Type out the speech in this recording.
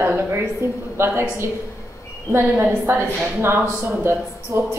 Very simple, but actually many, many studies have now shown that to